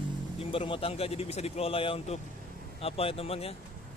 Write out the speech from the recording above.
Limbah rumah tangga jadi bisa dikelola ya untuk apa ya teman ya.